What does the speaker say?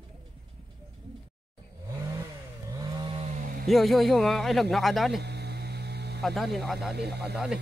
Yo, yo, yo, mga kailag, nakadali. Nakadali, nakadali, nakadali.